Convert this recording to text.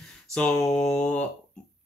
So.